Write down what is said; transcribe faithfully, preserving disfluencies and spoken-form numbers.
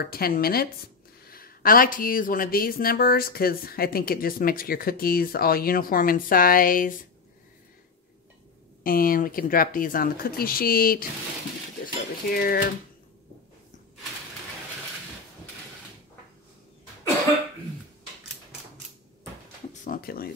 ten minutes. I like to use one of these numbers 'cause I think it just makes your cookies all uniform in size. And we can drop these on the cookie sheet. Let me put this over here. Oops, okay, let me